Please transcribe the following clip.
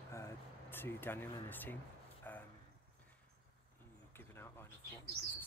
To Daniel and his team. You give an outline of what your business